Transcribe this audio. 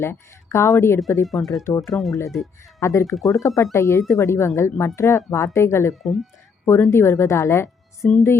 காவடி எடுப்பதை போன்ற தோற்றம் உள்ளது. அதற்கு கொடுக்கப்பட்ட எழுத்து வடிவங்கள் மற்ற வார்த்தைகளுக்கும் பொருந்தி வருவதால் சிந்து.